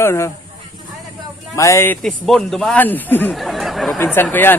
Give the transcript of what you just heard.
Ano? May tisbon dumaan. Pero pinsan ko yan.